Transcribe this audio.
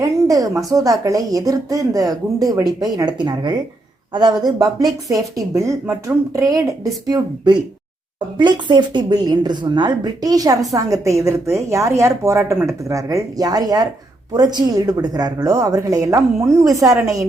இரண்டு மசோதாக்களை எதிர்த்து இந்த குண்டு வெடிப்பை நடத்தினார்கள். அதாவது public safety bill மற்றும் trade dispute bill. Public safety bill என்று சொன்னால் பிரிட்டிஷ் அரசாங்கத்தை எதிர்த்து யார் யார் போராட்டம் நடத்துகிறார்கள், யார் யார் புரட்சியில் ஈடுபடுகிறார்களோ அவர்களை எல்லாம் முன் விசாரணை.